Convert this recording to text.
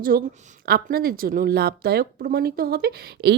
যোগ আপনাদের জন্য লাভদায়ক প্রমাণিত হবে। এই।